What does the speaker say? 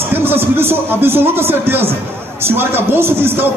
Temos a absoluta certeza, se o arcabouço fiscal